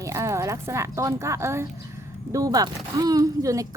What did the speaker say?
ลักษณะต้นก็ ดูแบบอยู่ใน